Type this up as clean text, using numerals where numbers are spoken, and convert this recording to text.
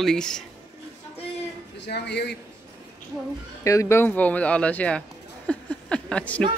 Lies. Ze hangen heel die boom vol met alles, ja. Snoep.